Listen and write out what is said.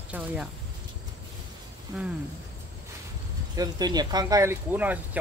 Rau yom. Tus nyiam kho nqaij li kuv no.